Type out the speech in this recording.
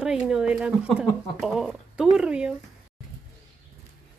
Reino de la amistad. Oh, turbio.